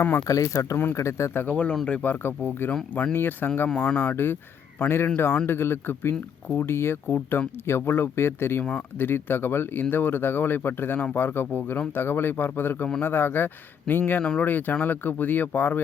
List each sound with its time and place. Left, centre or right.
0.3 s speech: left
1.5 s speech: left
2.2 s speech: left
14.2 s speech: left